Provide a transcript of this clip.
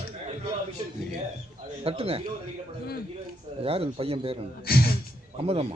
தட்டுங்க. யார் இந்த பையன் பேர்? அமுதம்மா.